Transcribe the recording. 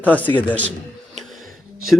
Tasdik eder. Şimdi